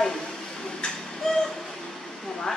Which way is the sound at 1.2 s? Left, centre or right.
Centre.